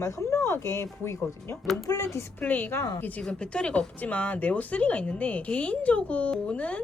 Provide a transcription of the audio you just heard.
선명하게 보이거든요. 논플랫 디스플레이가 이게 지금 배터리가 없지만 네오 3가 있는데 개인적으로는